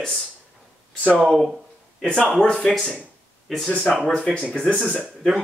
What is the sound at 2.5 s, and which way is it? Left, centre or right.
Speech, centre.